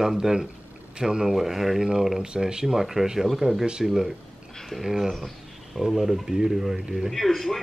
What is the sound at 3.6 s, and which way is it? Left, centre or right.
Speech, right.